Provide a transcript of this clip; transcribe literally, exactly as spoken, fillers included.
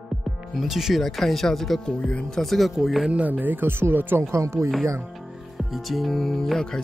我们继续来看一下这个果园，在这个果园呢，每一棵树的状况不一样，已经要开。